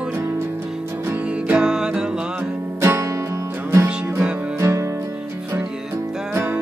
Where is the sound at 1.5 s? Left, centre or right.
Centre.